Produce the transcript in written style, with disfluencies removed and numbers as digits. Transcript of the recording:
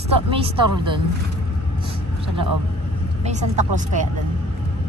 May store dun. Sa loob. May Santa Claus kaya dun.